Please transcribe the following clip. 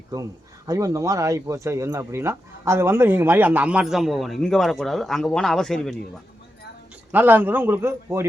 ஐயோ இந்த மாதிரி ஆகி போச்சா என்ன அப்படின்னா, அதை வந்து நீங்கள் மாதிரி அந்த அம்மாட்ட தான் போகணும், இங்கே வரக்கூடாது. அங்கே போனால் அவ சரி பண்ணிடுவான். நல்லா இருந்ததுன்னா உங்களுக்கு கோடி.